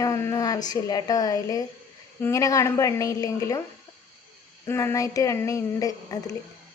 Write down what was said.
ഒന്നും ആവശ്യമില്ല കേട്ടോ. അതിൽ ഇങ്ങനെ കാണുമ്പോൾ എണ്ണയില്ലെങ്കിലും നന്നായിട്ട് എണ്ണയുണ്ട് അതിൽ.